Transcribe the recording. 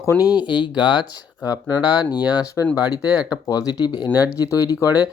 যখনই এই গাছ আপনারা নিয়ে আসবেন বাড়িতে, একটা পজিটিভ এনার্জি তৈরি করে।